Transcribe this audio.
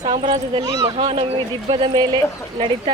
ಸಾಮ್ರಾಜ್ಯದಲ್ಲಿ ಮಹಾನವಮಿ ದಿಬ್ಬದ ಮೇಲೆ ನಡೀತಾ.